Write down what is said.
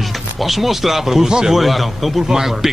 Posso mostrar para você Por favor, agora. então. Então, por favor. Uma.